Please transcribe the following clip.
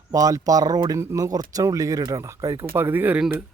വാൽപ്പാറ റോഡിൽ നിന്ന് കുറച്ചാണ് ഉള്ളിൽ കയറിയിട്ടാണ്. കരിക്ക് പകുതി കയറിയിട്ടുണ്ട്.